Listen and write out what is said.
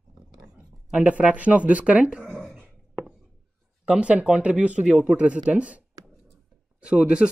and a fraction of this current comes and contributes to the output resistance. So this is